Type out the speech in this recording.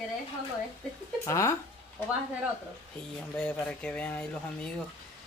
¿Querés solo este? ¿Ah? ¿O vas a hacer otro? Sí, hombre, para que vean ahí los amigos.